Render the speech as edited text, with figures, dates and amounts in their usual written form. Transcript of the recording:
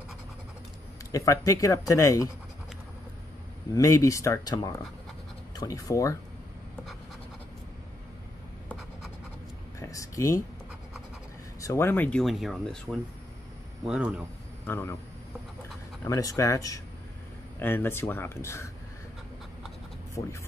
If I pick it up today, maybe start tomorrow. 24. Pesky. So what am I doing here on this one? Well, I don't know. I'm going to scratch and let's see what happens. 44.